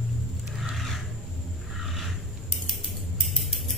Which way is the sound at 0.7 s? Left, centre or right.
Centre.